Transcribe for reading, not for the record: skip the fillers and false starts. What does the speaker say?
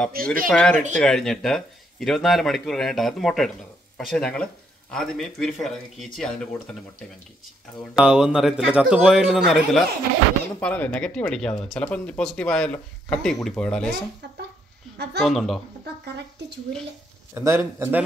Purifier ഇട്ട് കഴിഞ്ഞിട്ട് 24 മണിക്കൂർ കഴിഞ്ഞിട്ടായിരുന്നു മുട്ട ഇടേണ്ടത്. പക്ഷേ ഞങ്ങൾ ആദ്യമേ പ്യൂരിഫയർ അങ്ങ് കീച്ചി, അതിന്റെ കൂടെ തന്നെ മുട്ടയും അങ്ങ് കീച്ചി. അതുകൊണ്ട് ഒന്നറിയത്തില്ല, ചത്തുപോയില്ലെന്നൊന്നും അറിയത്തില്ല. അങ്ങനൊന്നും പറയല്ലേ, നെഗറ്റീവ് അടിക്കാതെ. ചിലപ്പം പോസിറ്റീവ് ആയാലോ. കട്ടി കൂടി പോയടാ ലേശം തോന്നുന്നുണ്ടോ? എന്തായാലും.